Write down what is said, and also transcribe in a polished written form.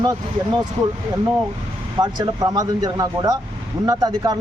ఎన్నో స్కూల్, ఎన్నో పాఠశాల ప్రమాదం జరిగినా కూడా ఉన్నత అధికారులు.